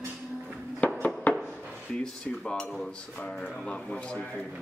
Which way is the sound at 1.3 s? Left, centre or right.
Left.